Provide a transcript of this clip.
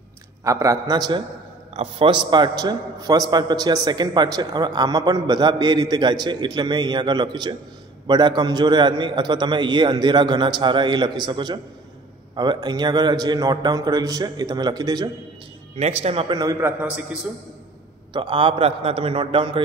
આ પ્રાર્થના છે, આ ફર્સ્ટ પાર્ટ છે. ફર્સ્ટ પાર્ટ પછી આ સેકન્ડ પાર્ટ છે. હવે આમાં પણ બધા બે રીતે ગાય છે, એટલે મેં અહીંયા આગળ લખ્યું છે બડા કમજોર હે આદમી, અથવા તમે યે અંધેરા ઘના છારા એ લખી શકો છો. હવે અહીંયા આગળ જે નોટ ડાઉન કરેલું છે એ તમે લખી દેજો. નેક્સ્ટ ટાઈમ આપણે નવી પ્રાર્થનાઓ શીખીશું. તો આ પ્રાર્થના તમે નોટ ડાઉન કરી.